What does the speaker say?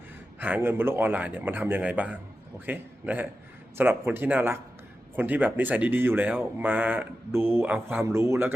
หาเงินบนโลกออนไลน์เนี่ยมันทำยังไงบ้างโอเคนะฮะสำหรับคนที่น่ารัก คนที่แบบนิสัยดีๆอยู่แล้ว มาดูเอาความรู้แล้วก็